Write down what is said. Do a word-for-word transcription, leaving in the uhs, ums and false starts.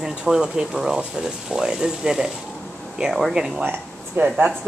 And toilet paper rolls for this boy. This did it. Yeah, we're getting wet. It's good. That's good.